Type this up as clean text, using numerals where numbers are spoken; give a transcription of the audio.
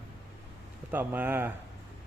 แล้วต่อมา